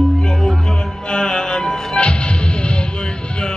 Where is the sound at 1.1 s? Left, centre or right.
Left.